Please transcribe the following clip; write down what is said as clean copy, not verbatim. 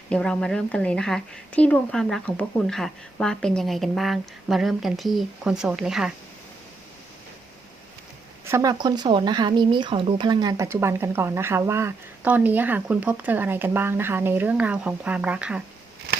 เดี๋ยวเรามาเริ่มกันเลยนะคะ ที่ดวงความรักของพวกคุณค่ะ ว่าเป็นยังไงกันบ้าง มาเริ่มกันที่คนโสดเลยค่ะ สำหรับคนโสดนะคะ มีมี่ขอดูพลังงานปัจจุบันกันก่อนนะคะ ว่าตอนนี้ค่ะคุณพบเจออะไรกันบ้างนะคะ ในเรื่องราวของความรักค่ะ